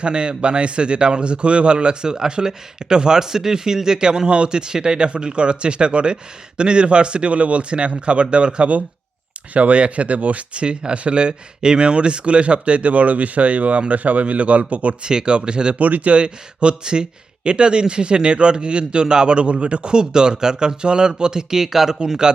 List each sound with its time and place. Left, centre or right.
0.0 s speech: right
15.0 s speech: right
15.8 s speech: right; by 22.3 s centre